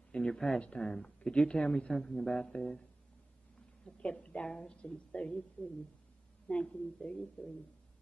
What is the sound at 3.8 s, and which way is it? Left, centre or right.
A woman's voice, left.